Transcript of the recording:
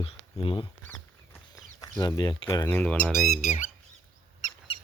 એમાં બે કેળા નીંદવાના રહી ગયા.